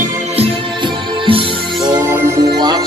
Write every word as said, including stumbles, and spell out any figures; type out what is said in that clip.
ก่อนหัว